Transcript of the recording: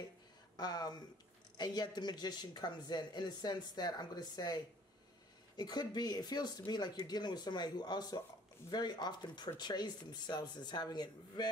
And yet the Magician comes in, in a sense that I'm going to say, it could be, it feels to me like you're dealing with somebody who also very often portrays themselves as having it